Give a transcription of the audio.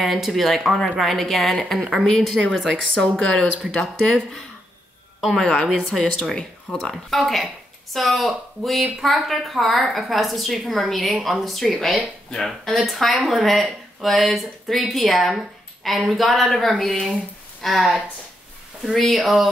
And to be like on our grind again. And our meeting today was like so good. It was productive. Oh my God, we have to tell you a story. Hold on. Okay, so we parked our car across the street from our meeting on the street, right? Yeah. And the time limit was 3 p.m. And we got out of our meeting at 3:00.